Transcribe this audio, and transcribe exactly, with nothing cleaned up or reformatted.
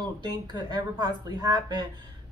Think could ever possibly happen.